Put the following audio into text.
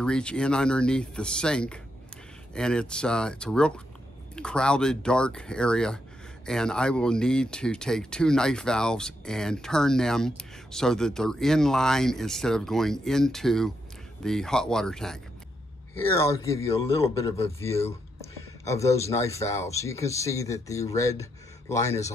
Reach in underneath the sink, and it's a real crowded, dark area, and I will need to take two knife valves and turn them so that they're in line instead of going into the hot water tank. Here I'll give you a little bit of a view of those knife valves. You can see that the red line is